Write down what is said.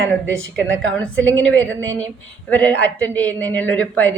ഞാൻ ഉദ്ദേശിക്കുന്നത്. കൗൺസിലിങ്ങിന് വരുന്നതിനും ഇവരെ അറ്റൻഡ് ചെയ്യുന്നതിനുള്ളൊരു.